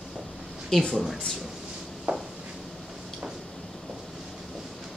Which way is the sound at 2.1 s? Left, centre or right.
Right.